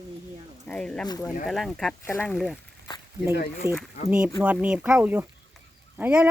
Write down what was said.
ไอ้ลำดวนกำลังคัดกำลังเลือก หนีบสีบหนีบหนวดหนีบเข้าอยู่ เอายาย.